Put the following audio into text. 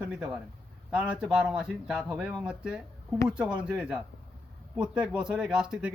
নিতে পারেন, কারণ হচ্ছে 12 মাসই জাত হবে এবং হচ্ছে খুব উচ্চ ফলনশীল এই জাত। প্রত্যেক বছরে গাছটি থেকে।